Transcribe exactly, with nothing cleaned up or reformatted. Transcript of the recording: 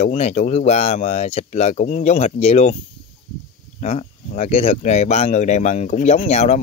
Chủ này chủ thứ ba mà xịt là cũng giống hệt vậy luôn. Đó là kỹ thuật này, ba người này mà cũng giống nhau đó.